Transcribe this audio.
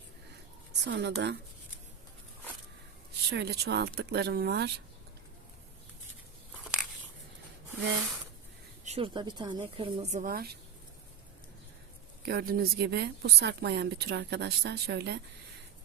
Sonra da şöyle çoğalttıklarım var. Ve şurada bir tane kırmızı var. Gördüğünüz gibi bu sarkmayan bir tür arkadaşlar. Şöyle.